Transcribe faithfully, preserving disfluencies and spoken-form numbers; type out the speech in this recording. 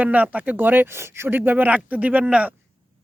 না, তাকে ঘরে সঠিকভাবে রাখতে দিবেন না।